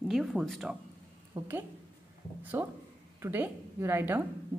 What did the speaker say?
Give full stop. Okay. So today you write down.